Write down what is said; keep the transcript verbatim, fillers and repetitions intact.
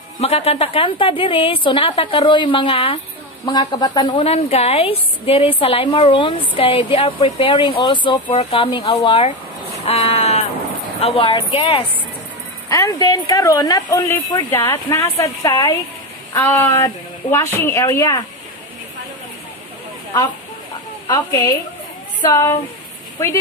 Makakanta-kanta dire. So naa ta karoy mga mga kabatanunan, guys, dire sa Lima Rooms kay they are preparing also for coming our uh, our guest. And then karon, not only for that, naa sad tay uh, washing area. Okay. So, pwede.